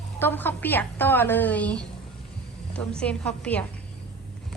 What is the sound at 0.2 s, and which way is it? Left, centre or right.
A woman's voice, centre.